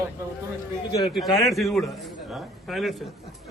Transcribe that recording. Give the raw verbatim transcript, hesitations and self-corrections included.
Toilets, ఇది కూడా toilets.